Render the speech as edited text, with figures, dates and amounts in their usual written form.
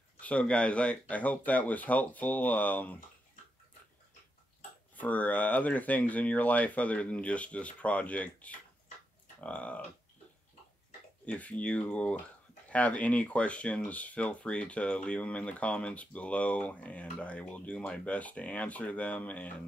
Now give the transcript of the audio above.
So guys, I hope that was helpful for other things in your life other than just this project. If you have any questions, feel free to leave them in the comments below, and I will do my best to answer them. And